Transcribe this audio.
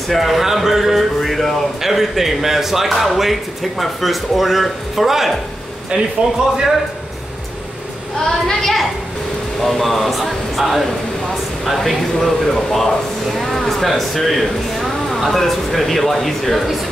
Hamburger, burrito, everything, man. So I can't wait to take my first order. Farad, any phone calls yet? Not yet. I think he's a little bit of a boss. Yeah. He's kind of serious. Yeah. I thought this was going to be a lot easier.